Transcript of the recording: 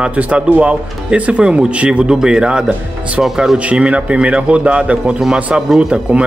Estadual. Esse foi o motivo do Beirada desfalcar o time na primeira rodada contra o Massa Bruta, como é